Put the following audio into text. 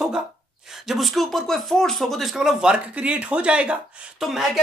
होगा। जब उसके ऊपर कोई फोर्स होगा तो इसका मतलब वर्क क्रिएट हो जाएगा। तो मैं क्या